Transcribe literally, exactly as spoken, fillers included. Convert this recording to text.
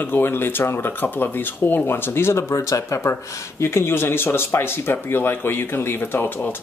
Go in later on with a couple of these whole ones, and these are the bird's eye pepper. You can use any sort of spicy pepper you like, or you can leave it out altogether.